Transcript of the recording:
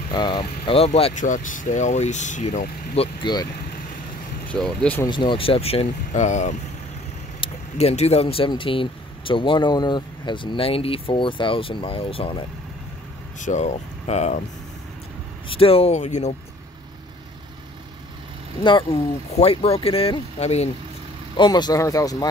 I love black trucks. They always, you know, look good. So this one's no exception. Again, 2017. It's a one owner, has 94,000 miles on it. So, still, you know, not quite broken in. I mean, almost 100,000 miles.